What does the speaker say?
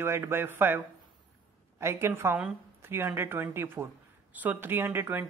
Divided by 5, I can found 324. So 320.